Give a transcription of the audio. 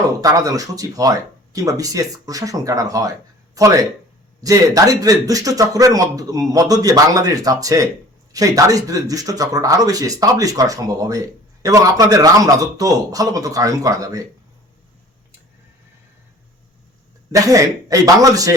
তারা যেন সচিব হয় কিংবা বিসিএস প্রশাসন ক্যাডার হয়। ফলে যে দারিদ্র্যের দুষ্ট চক্রের মধ্য দিয়ে বাংলাদেশ যাচ্ছে, সেই দারিদ্র্যের দুষ্ট চক্রটা আরো বেশি এস্টাবলিশ করা সম্ভব হবে এবং আপনাদের রাম রাজত্ব ভালো মতো কায়েম করা যাবে। দেখেন, এই বাংলাদেশে।